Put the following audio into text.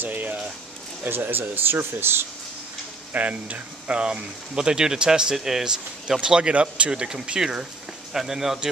As a surface. And what they do to test it is they'll plug it up to the computer, and then they'll do